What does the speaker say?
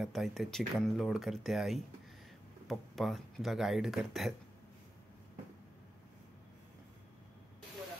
आता इथे chicken load करते आई, पप्पा तिला गाईड करतायत.